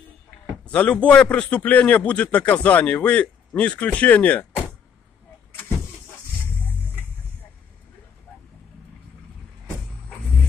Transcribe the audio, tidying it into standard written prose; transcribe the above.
За любое преступление будет наказание. Вы не исключение.